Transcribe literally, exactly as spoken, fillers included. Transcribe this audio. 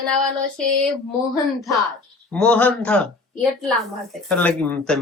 બનાવવાનો છે મોહનથાળ. મોહનથાળ? એટલા માટે. એટલે તમે.